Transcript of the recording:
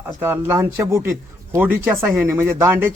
आता लहानशा बोटीत होडीच्या साह्याने म्हणजे दांड्याच्या.